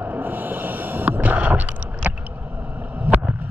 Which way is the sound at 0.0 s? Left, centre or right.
Right.